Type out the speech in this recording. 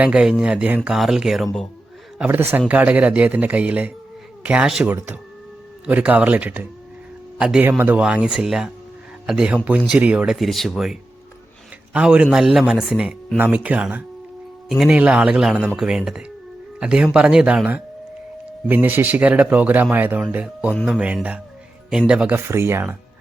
കഴിഞ്ഞ് അദ്ദേഹം കാറിൽ കയറുമ്പോൾ അവിടുത്തെ സംഘാടകർ അദ്ദേഹത്തിന്റെ കയ്യിൽ ക്യാഷ് കൊടുത്തു, ഒരു കവറിലിട്ടിട്ട്. അദ്ദേഹം അത് വാങ്ങിച്ചില്ല. അദ്ദേഹം പുഞ്ചിരിയോടെ തിരിച്ചുപോയി. ആ ഒരു നല്ല മനസ്സിനെ നമിക്കുകയാണ്. ഇങ്ങനെയുള്ള ആളുകളാണ് നമുക്ക് വേണ്ടത്. അദ്ദേഹം പറഞ്ഞ ഇതാണ്, ഭിന്നശേഷിക്കാരുടെ പ്രോഗ്രാം ആയതുകൊണ്ട് ഒന്നും വേണ്ട, എന്റെ വക ഫ്രീ ആണ്.